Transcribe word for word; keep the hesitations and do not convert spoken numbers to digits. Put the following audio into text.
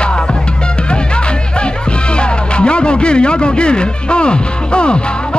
Y'all gonna get it, y'all gonna get it. Uh, uh.